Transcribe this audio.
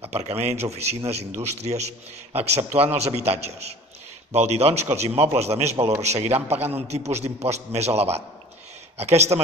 Aparcaments, oficines, indústries, exceptuant els habitatges. Vol dir, doncs, que els immobles de més valor seguiran pagant un tipus d'impost més elevat. Aquesta